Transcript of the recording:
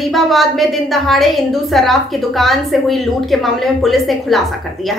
नजीबाबाद में दिन दहाड़े इंदू सर्राफ की दुकान से हुई लूट के मामले में पुलिस ने खुलासा कर दिया।